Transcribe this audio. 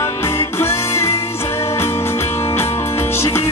Me crazy. She keeps.